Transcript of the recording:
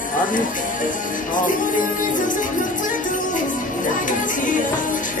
Abi.